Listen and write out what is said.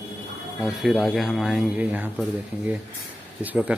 और फिर आगे हम आएंगे, यहाँ पर देखेंगे इस प्रकार।